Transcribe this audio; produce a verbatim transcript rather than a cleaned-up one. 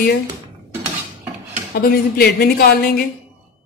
अब हम इसे प्लेट में निकाल लेंगे।